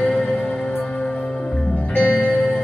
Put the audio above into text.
(no speech)